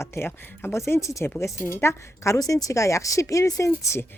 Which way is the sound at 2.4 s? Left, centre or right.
Left.